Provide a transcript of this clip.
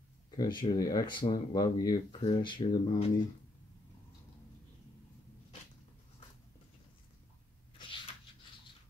Because you're the excellent. Love you, Chris. You're the mommy.